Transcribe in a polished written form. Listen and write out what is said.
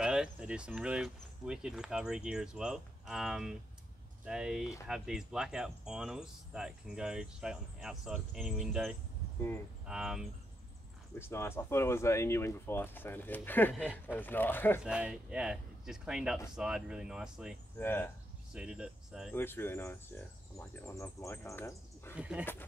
They do some really wicked recovery gear as well. They have these blackout vinyls that can go straight on the outside of any window. Looks nice. I thought it was an emu wing before, I was saying to him, but it's not. So yeah, it just cleaned up the side really nicely. Yeah. Suited it. So it looks really nice, yeah. I might get one for my car now.